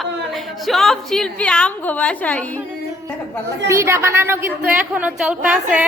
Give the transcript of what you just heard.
সব শিল্পী আমগো বাসাই। পিঠা বানানো কিন্তু এখনো চলতেছে।